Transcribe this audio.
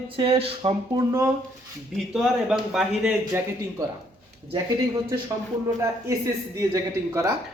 হচ্ছে সম্পূর্ণ ভিতর এবং বাহিরে জ্যাকেটিং করা। জ্যাকেটিং হচ্ছে সম্পূর্ণটা এসএস দিয়ে জ্যাকেটিং করা।